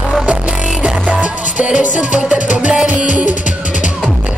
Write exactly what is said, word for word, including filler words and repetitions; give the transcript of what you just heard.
Ново време играта ще реша твоите проблеми.